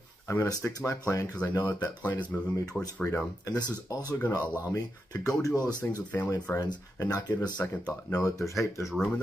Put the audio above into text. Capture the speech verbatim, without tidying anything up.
I'm gonna stick to my plan 'cause I know that that plan is moving me towards freedom. And this is also gonna allow me to go do all those things with family and friends and not give it a second thought. Know that there's, hey, there's room in the